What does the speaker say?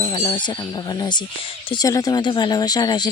ভালো আছি আর আমরা ভালো আছি। তো চলো, তোমাদের ভালোবাসা আর।